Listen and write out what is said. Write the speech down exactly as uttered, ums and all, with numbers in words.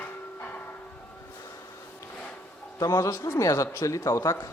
To możesz rozmierzać, czyli tą, tak?